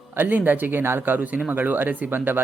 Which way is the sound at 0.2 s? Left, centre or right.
Right.